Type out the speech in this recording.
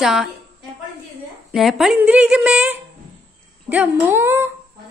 നേപ്പാൾ ഇന്ത്യയിലമ്മേ, എന്റെ അമ്മോ.